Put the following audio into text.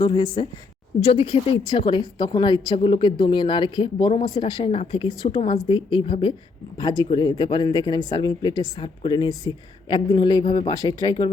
হয়েছে। যদি খেতে ইচ্ছা করে তখন আর ইচ্ছাগুলোকে দমিয়ে না রেখে বড় মাছের আশায় না থেকে ছোটো মাছ দিয়েই এইভাবে ভাজি করে নিতে পারেন। দেখেন আমি সার্ভিং প্লেটে সার্ভ করে নিয়েছি। একদিন হলে এইভাবে বাসায় ট্রাই করবেন।